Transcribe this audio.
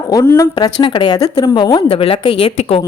ஒன்றும் பிரச்சனை கிடையாது. திரும்பவும் இந்த விளக்கை ஏற்றிக்கோங்க.